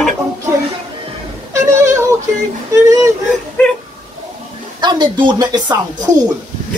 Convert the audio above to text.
Okay. And okay. And the dude make the song cool.